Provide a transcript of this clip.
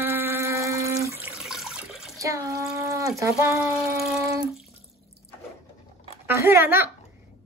ーン。じゃーん、ザバーン。アフラの。